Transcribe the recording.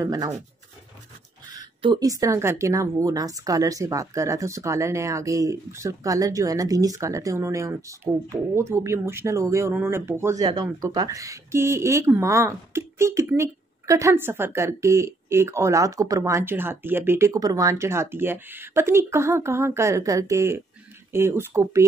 बनाऊँ। तो इस तरह करके ना वो ना स्कॉलर से बात कर रहा था। स्कॉलर ने आगे, स्कॉलर जो है ना दीनी स्कॉलर थे, उन्होंने उसको बहुत, वो भी इमोशनल हो गए और उन्होंने बहुत ज़्यादा उनको कहा कि एक माँ कितनी कितने कठिन सफ़र करके एक औलाद को परवान चढ़ाती है, बेटे को परवान चढ़ाती है, पता नहीं कहाँ कहाँ कर करके उसको।